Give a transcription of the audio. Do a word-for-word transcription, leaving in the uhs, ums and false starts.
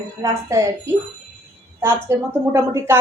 রাস্তায় আর কি। তা আজকের মতো মোটামুটি কাজ।